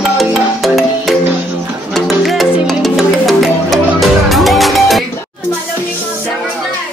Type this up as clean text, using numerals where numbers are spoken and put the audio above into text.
Follow niyo yung mga vlogger.